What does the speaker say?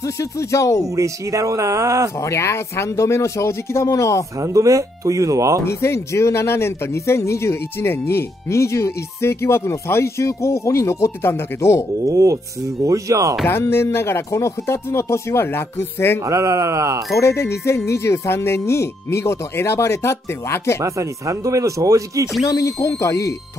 初出場。嬉しいだろうな。そりゃあ3度目の正直だもの。 3度目というのは？ 2017年と2021年に21世紀枠の最終候補に残ってたんだけど。おお、すごいじゃん。残念ながらこの2つの年は落選。あらららら。それで2023年に見事選ばれたってわけ。まさに3度目の正直。ちなみに今回、